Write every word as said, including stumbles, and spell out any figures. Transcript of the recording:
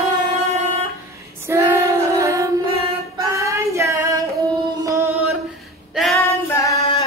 Selamat panjang umur dan.